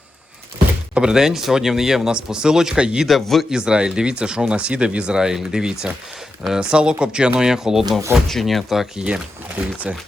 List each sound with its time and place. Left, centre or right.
0.9 s speech: centre
3.1 s speech: centre
3.5 s speech: right
7.9 s speech: centre
9.0 s speech: right
9.9 s speech: right